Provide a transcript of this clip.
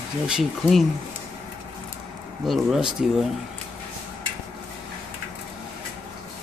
It's actually clean. A little rusty, but.